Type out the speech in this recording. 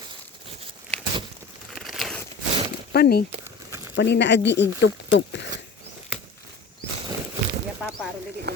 Pani. Pani na agi ig tup-tup. Ya papa aron dili.